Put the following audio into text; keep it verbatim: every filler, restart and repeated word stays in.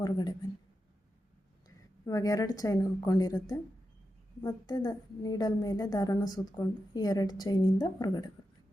ಹೊರಗಡೆ ಬನ್ನಿ. ಇವಾಗ ಎರಡು ಚೈನ್ ಉಳ್ಕೊಂಡಿರುತ್ತೆ. ಮತ್ತು the needle ಮೇಲೆ ದಾರನ ಸುತ್ತಕೊಂಡು ಈ ಎರಡು ಚೈನಿಂದ ಹೊರಗಡೆ ಬರಬೇಕು.